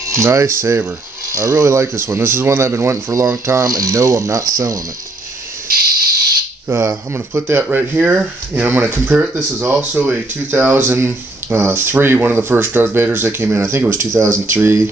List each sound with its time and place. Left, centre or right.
0.1 s speech: right
3.6 s speech: right
6.7 s speech: right
7.6 s speech: right